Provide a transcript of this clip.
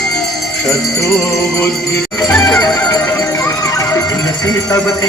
शत्रु बुद्धि। तुलसी तब।